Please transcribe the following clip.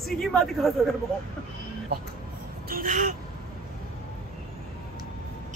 議待ってください、でも。あ、本当だ。